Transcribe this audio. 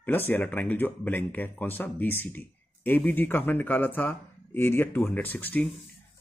Plus ये वाला triangle जो ब्लैंक है, कौन सा, BCD। ABD का हमने निकाला था एरिया 216।